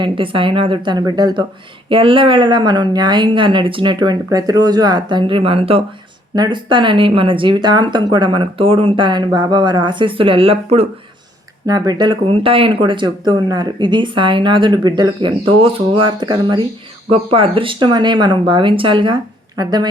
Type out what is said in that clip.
అంటే సాయినాథుడు తన బిడ్డలతో ఎల్లవేళలా మనం న్యాయంగా నడిచినటువంటి ప్రతిరోజు ఆ తండ్రి మనతో నడుస్తానని, మన జీవితాంతం కూడా మనకు తోడు ఉంటానని బాబావారి ఆశీస్సులు ఎల్లప్పుడూ నా బిడ్డలకు ఉంటాయని కూడా చెబుతూ ఉన్నారు. ఇది సాయినాథుడు బిడ్డలకు ఎంతో శుభవార్త కదా, మరి గొప్ప అదృష్టం అనే మనం భావించాలిగా. అర్థమై.